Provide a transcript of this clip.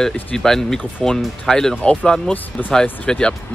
Ich die beiden Mikrofonteile noch aufladen muss. Das heißt, ich werde die ab